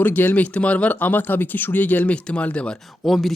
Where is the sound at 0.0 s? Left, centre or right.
Left.